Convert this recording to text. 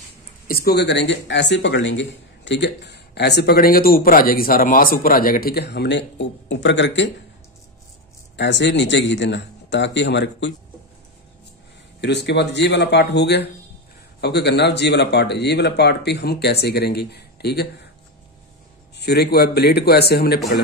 इसको क्या करेंगे, ऐसे पकड़ लेंगे, ठीक है। ऐसे पकड़ेंगे तो ऊपर आ जाएगी, सारा मांस ऊपर आ जाएगा, ठीक है। हमने ऊपर करके ऐसे नीचे खींच देना ताकि हमारे को कोई। फिर उसके बाद ये वाला पार्ट हो गया। अब क्या करना, ये वाला पार्ट भी हम कैसे करेंगे, ठीक है। छुरे को, ब्लेड को ऐसे हमने पकड़।